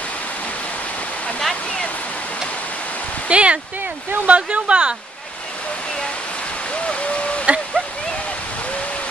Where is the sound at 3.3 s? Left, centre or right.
Right.